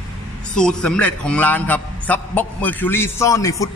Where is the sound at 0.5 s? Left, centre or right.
Centre.